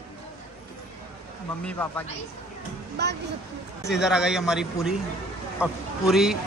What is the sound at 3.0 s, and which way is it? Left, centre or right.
Speech, right.